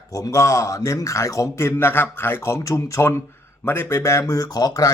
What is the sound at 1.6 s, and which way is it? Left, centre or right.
Speech, left.